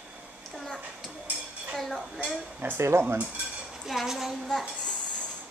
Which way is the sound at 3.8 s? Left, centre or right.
Centre.